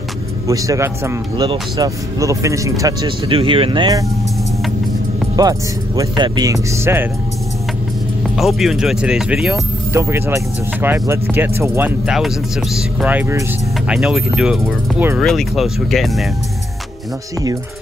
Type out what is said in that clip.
We still got some little stuff, little finishing touches to do here and there. But with that being said, I hope you enjoyed today's video. Don't forget to like and subscribe. Let's get to 1,000 subscribers. I know we can do it. We're really close. We're getting there. And I'll see you.